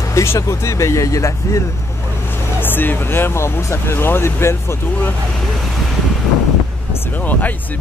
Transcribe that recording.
Et juste à côté, ben, il y a la ville. C'est vraiment beau, ça fait vraiment des belles photos là. C'est vraiment. Hey, c'est